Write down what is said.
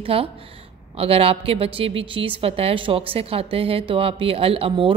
था। अगर आपके बच्चे भी चीज़ फ़तायर शौक़ से खाते हैं तो आप ये अल अमोर